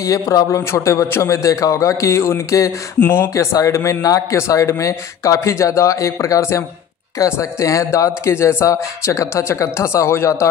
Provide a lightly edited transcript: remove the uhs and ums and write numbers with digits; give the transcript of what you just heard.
ये प्रॉब्लम छोटे बच्चों में देखा होगा कि उनके मुंह के साइड में, नाक के साइड में काफ़ी ज़्यादा एक प्रकार से हम कह सकते हैं दांत के जैसा चकत्था चकत्था सा हो जाता।